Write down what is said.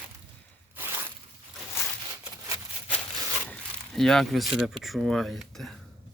Як ви себе почуваєте?